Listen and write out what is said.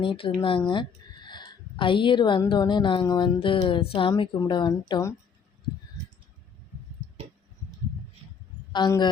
பண்ணிகிட்டு இருந்தாங்க. ஐயர் வந்தோடனே நாங்கள் வந்து சாமி கும்பிட வந்துட்டோம். அங்கே.